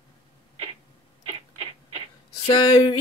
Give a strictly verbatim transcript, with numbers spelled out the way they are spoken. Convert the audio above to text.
So.